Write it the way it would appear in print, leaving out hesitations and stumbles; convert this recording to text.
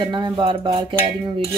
करना, मैं बार बार कह रही हूँ वीडियो।